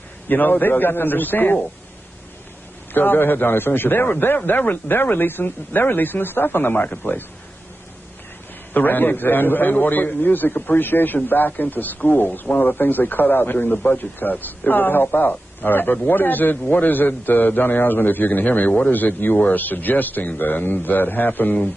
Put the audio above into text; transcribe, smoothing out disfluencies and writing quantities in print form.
You know, they've got to understand. Go ahead, Donny. Finish your point. They're releasing the stuff on the marketplace. The record executives. And what do you put music appreciation back into schools? One of the things they cut out during the budget cuts. It would help out. All right, but what is it, Donny Osmond, if you can hear me, what is it you are suggesting then that happened